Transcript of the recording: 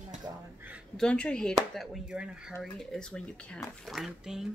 Oh my god. Don't you hate it that when you're in a hurry is when you can't find things?